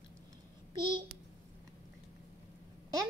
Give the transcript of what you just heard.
B.